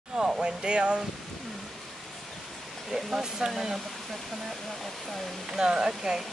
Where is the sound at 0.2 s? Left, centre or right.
Centre.